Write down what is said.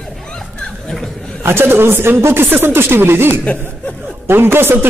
अच्छा, तो इनको किससे संतुष्टि मिली जी? उनको संतुष्टि।